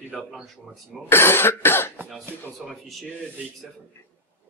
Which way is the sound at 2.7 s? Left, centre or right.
Centre.